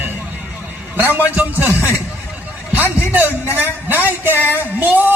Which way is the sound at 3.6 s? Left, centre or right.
Right.